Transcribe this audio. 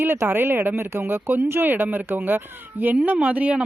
கீழே தரையில் இடம் இருக்கவங்க, கொஞ்சம் இடம் இருக்கவங்க, என்ன மாதிரியான